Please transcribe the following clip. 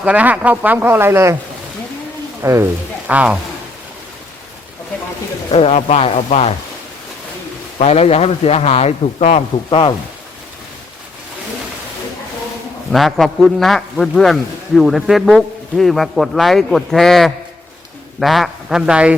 กันนะฮะ เข้าปั๊มเข้าอะไรเลย เอออ้าว เออเอาไปเอาไป ไปแล้วอย่าให้มันเสียหายถูกต้องถูกต้อง นะขอบคุณนะเพื่อนๆอยู่ใน Facebook ที่มากดไลค์กดแชร์ นะฮะท่านใด